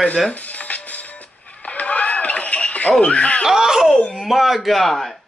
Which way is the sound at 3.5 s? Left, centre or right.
Centre.